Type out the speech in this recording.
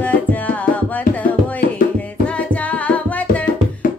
सजावत होई है, सजावत।